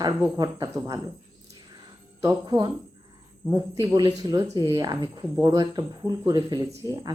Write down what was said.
ছাড়বো ঘরটা তো ভালো। তখন মুক্তি বলেছিল যে আমি খুব বড় একটা ভুল করে ফেলেছি।